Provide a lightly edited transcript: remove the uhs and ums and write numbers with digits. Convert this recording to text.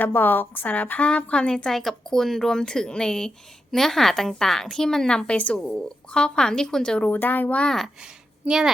จะบอกสารภาพความในใจกับคุณรวมถึงในเนื้อหาต่างๆ ที่มันนำไปสู่ข้อความที่คุณจะรู้ได้ว่า เนี่ยแหละ